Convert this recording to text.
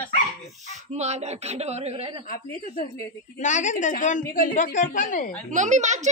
माझ्या काठावर राहिला. आपले इथं धरले होते किती? नागन दोन डोक्यावर पण आहे. मम्मी मागच्या.